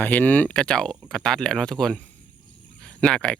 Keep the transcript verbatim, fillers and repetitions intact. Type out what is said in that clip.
เห็นกระเจ้ากระตัดแล้วเนาะทุกคน หน้าไก่